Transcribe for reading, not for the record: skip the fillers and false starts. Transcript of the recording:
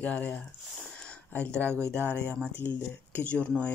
Spiegare al drago e dare a Matilde che giorno è.